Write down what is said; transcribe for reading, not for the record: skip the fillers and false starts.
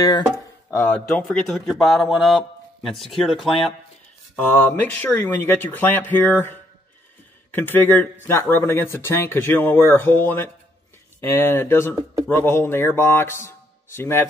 There. Don't forget to hook your bottom one up and secure the clamp. Make sure when you get your clamp here configured, it's not rubbing against the tank because you don't want to wear a hole in it, and it doesn't rub a hole in the air box. So you may have